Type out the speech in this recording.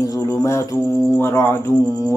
ظلمات ورعد.